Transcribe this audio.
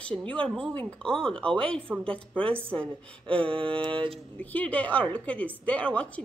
You are moving on away from that person. Here they are, look at this. They are watching.